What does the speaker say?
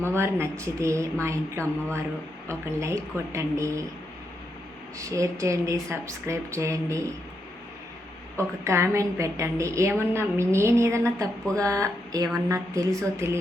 అమ్మవారు నచ్చితే మా ఇంట్లో అమ్మవారు ఒక లైక్ కొట్టండి, షేర్ చేయండి, సబ్స్క్రైబ్ చేయండి, ఒక కామెంట్ పెట్టండి. ఏమన్నా నేను ఏదన్నా తప్పుగా ఏమన్నా తెలుసో తెలియ.